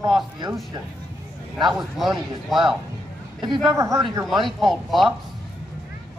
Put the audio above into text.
Across the ocean, and that was money as well. If you've ever heard of your money called bucks,